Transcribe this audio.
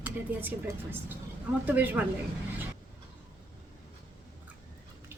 এটা দিয়ে আজকে ব্রেকফাস্ট। আমার তো বেশ ভালো লাগে।